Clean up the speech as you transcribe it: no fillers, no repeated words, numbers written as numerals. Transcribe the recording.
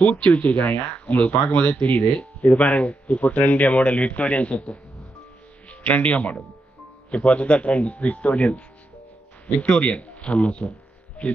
பூச்சி வச்சிருக்காங்க, உங்களுக்கு பார்க்கும்போதே தெரியுது. இது பாருங்க, இப்போ ட்ரெண்டியா model Victorian set. ட்ரெண்டியா model. இப்போ அதுதான் ட்ரெண்ட், விக்டோரியன். விக்டோரியன். ஆமாம் சார்.